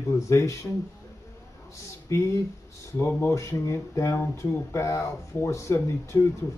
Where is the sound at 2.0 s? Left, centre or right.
Left.